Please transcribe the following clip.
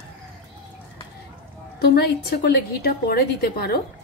তোমরা ইচ্ছে করলে ঘিটা পরে দিতে পারো।